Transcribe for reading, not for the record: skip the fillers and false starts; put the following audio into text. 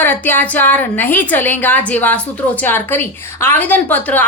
અત્યાચાર નહીં ચલેગા જેવા સૂત્રોચ્ચાર કરી આવેદનપત્ર.